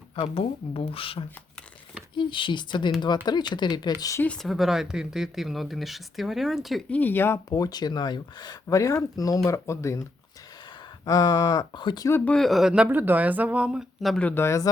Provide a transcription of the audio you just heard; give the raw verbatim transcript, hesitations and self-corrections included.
Або бувша. І шість. один, два, три, чотири, п'ять, шість. Вибирайте інтуїтивно один із шести варіантів, і я починаю. Варіант номер один. А, хотіли би, е, наблюдає за вами, наблюдає за.